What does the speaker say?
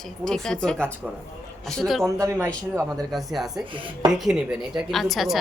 পুরো সুতোর কাজ করা। আসলে কম দামি মাইশারিও আমাদের কাছে আছে, কিন্তু দেখে নেবেন। এটা কিন্তু আচ্ছা।